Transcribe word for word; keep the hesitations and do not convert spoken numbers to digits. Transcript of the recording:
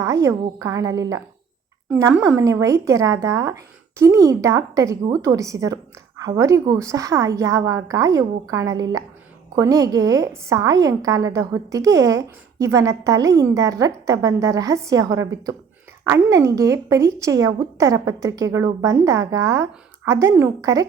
ಗಾಯವೂ ಕಾಣಲಿಲ್ಲ. ನಮ್ಮ ಮನೆ ವೈದ್ಯರಾದ ಕಿನಿ ಡಾಕ್ಟರಿಗೂ ತೋರಿಸಿದರು. ಅವರಿಗೂ ಸಹ ಯಾವ ಗಾಯವೂ ಕಾಣಲಿಲ್ಲ. ಕೊನೆಗೆ ಸಾಯಂಕಾಲದ ಹೊತ್ತಿಗೆ ಇವನ ತಲೆಯಿಂದ ರಕ್ತ ಬಂದ ರಹಸ್ಯ ಹೊರಬಿತ್ತು. ಅಣ್ಣನಿಗೆ ಪರೀಕ್ಷೆಯ ಉತ್ತರ ಪತ್ರಿಕೆಗಳು ಬಂದಾಗ ಅದನ್ನು ಕರೆಕ್ಟ್.